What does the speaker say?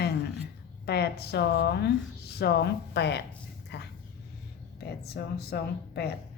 1 82 28ค่ะ 82 28